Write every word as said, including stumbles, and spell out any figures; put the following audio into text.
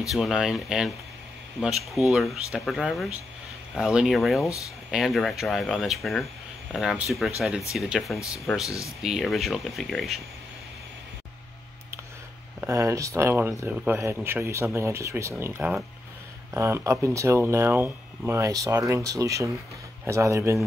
two oh nine and much cooler stepper drivers, uh, linear rails, and direct drive on this printer, and I'm super excited to see the difference versus the original configuration. Uh, just I wanted to go ahead and show you something I just recently got. Um, up until now, my soldering solution has either been